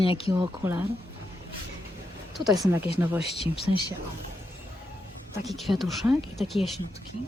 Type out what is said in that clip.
Jaki okular. Tutaj są jakieś nowości, w sensie o, taki kwiatuszek i taki jaśniutki.